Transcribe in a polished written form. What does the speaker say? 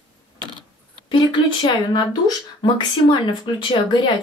Переключаю на душ, максимально включаю горячую.